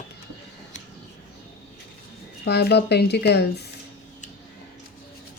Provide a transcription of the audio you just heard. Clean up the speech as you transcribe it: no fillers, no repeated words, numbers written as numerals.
Five of Pentacles.